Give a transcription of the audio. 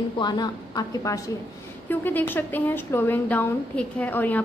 को आना आपके पास ही है, क्योंकि देख सकते हैं स्लोइंग डाउन, ठीक है, और यहाँ।